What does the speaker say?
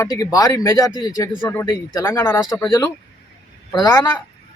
పార్టీకి భారీ మెజార్టీ చేకూరుస్తున్నటువంటి తెలంగాణ రాష్ట్ర ప్రజలు ప్రధాన.